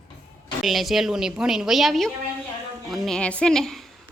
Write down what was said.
એટલે જેલુની ભણીને વહી આવ્યું અને છે ને.